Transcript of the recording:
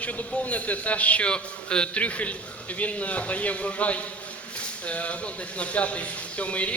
Хочу доповнити те, що трюфель, він дає врожай, ну, десь на п'ятий-сьомий рік.